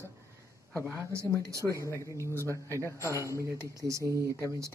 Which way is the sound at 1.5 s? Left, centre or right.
Right.